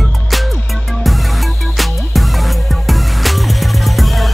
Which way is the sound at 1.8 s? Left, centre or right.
Centre.